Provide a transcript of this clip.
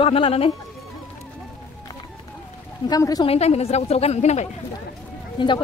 हाबना लानानै ओंखाम ओंख्रि संनायनि टाइमखौनो ज्राव ज्राव गाननानै फैनांबाय हिनजावफोर।